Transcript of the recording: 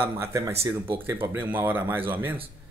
Até mais cedo um pouco, tem problema, uma hora a mais ou a menos.